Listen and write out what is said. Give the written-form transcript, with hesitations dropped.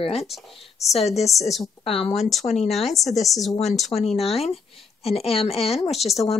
So this is 129, so this is 129, and MN, which is the one.